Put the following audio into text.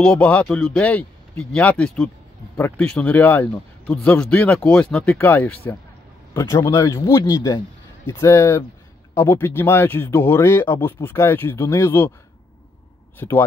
Було багато людей, піднятись тут практично нереально. Тут завжди на когось натикаєшся. Причому навіть в будній день. І це або піднімаючись до гори, або спускаючись донизу. Ситуація.